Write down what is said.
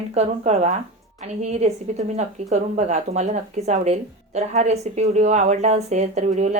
करून कळवा आणि ही रेसिपी तुम्ही नक्की करून बघा, तुम्हाला नक्कीच आवडेल. तर हा रेसिपी व्हिडिओ आवडला असेल तर व्हिडिओला